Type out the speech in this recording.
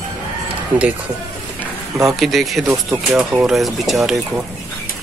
देखो बाकी देखिए दोस्तों क्या हो रहा है इस बेचारे को।